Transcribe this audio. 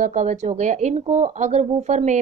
कवच हो गया, इनको अगर वूफर में।